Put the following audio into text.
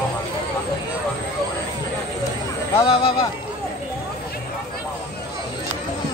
வா வா வா வா.